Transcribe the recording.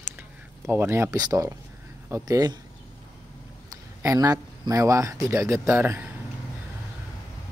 Powernya pistol. Oke. Enak, mewah, tidak getar.